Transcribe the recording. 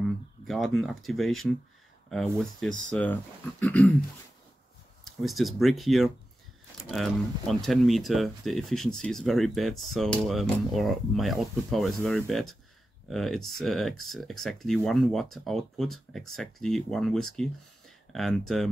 Garden activation with this with this brick here. On 10 meter the efficiency is very bad, so or my output power is very bad. It's exactly 1 watt output, exactly 1 whiskey, and